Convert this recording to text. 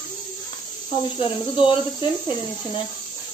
Havuçlarımızı doğradık değil mi Selin içine?